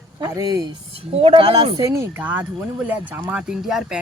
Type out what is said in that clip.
আরে শীতকাল আসেনি, গা ধুবনি বলে আর জামা তিনটি আর প্যান্ট।